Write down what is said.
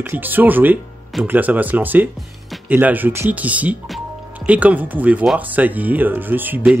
Je clique sur jouer, donc là ça va se lancer, et là je clique ici, et comme vous pouvez voir, ça y est, je suis bel